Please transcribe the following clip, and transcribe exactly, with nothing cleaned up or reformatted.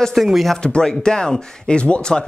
First thing we have to break down is what type